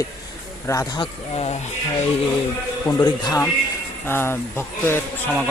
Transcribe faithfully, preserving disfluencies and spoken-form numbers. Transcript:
রাধা এই পুণ্ডরীক ধাম ভক্তের সমাগম।